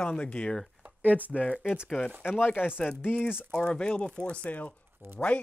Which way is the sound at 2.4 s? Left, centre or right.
Left.